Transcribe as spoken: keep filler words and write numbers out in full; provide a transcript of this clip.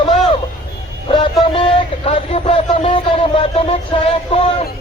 तमाम प्राथमिक, खाजगी प्राथमिक आणि माध्यमिक शाळेतून.